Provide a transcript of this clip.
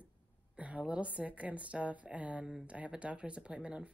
A little sick and stuff, and I have a doctor's appointment on